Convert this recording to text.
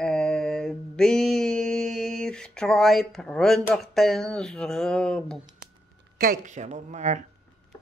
Beef tripe, runderpens. Kijk zelf maar.